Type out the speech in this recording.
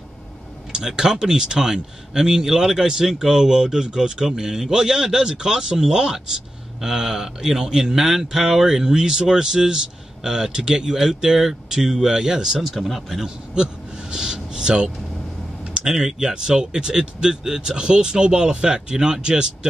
A company's time. I mean, a lot of guys think, oh, well, it doesn't cost the company anything. Well, yeah, it does. It costs them lots, you know, in manpower, in resources, to get you out there to, yeah, the sun's coming up, I know. So, anyway, yeah, so it's a whole snowball effect. You're not just